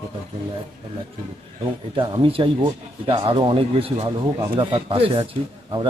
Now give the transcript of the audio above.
তার জন্য একটা ম্যাচ ছিল এবং এটা আমি চাইবো এটা আরও অনেক বেশি ভালো হোক। আমরা তার পাশে আছি, আমরা।